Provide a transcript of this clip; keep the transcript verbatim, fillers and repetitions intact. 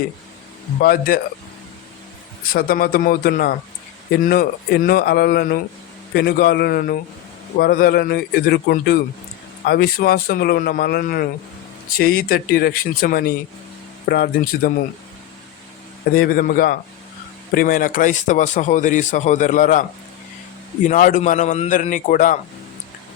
బాధ్య సతమతమవుతున్న ఎన్నో ఎన్నో అలలను, పెనుగాలులను, వరదలను ఎదుర్కొంటూ అవిశ్వాసములో ఉన్న మనలను చేయి తట్టి రక్షించమని ప్రార్థించుదము. అదేవిధముగా ప్రియమైన క్రైస్తవ సహోదరి సహోదరులారా, ఈనాడు మనమందరినీ కూడా.